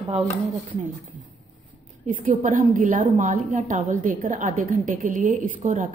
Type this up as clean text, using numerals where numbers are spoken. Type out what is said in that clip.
Bowl में रखने लगे। इसके ऊपर हम गीला रुमाल या टॉवल देकर आधे घंटे के लिए इसको रख।